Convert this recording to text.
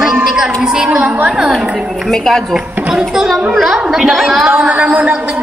20 ka, misito ang kuno. May kajo. Ano to lang lula? Pinakitaw na namo nag.